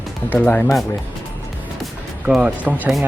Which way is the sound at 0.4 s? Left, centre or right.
Left.